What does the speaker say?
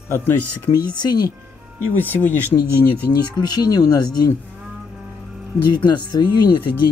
Относится к медицине. И вот сегодняшний день это не исключение. У нас день 19 июня, это день